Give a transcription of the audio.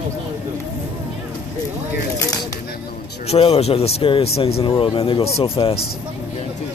Trailers are the scariest things in the world, man. They go so fast.